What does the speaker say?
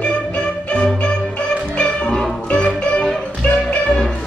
(no speech)